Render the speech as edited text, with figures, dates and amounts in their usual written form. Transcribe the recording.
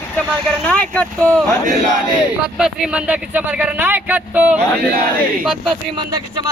కృష్ణ గారి నాయకత్వం, పద్మశ్రీ మందకృష్ణ గారి నాయకత్వం, పద్మశ్రీ మందకృష్ణ.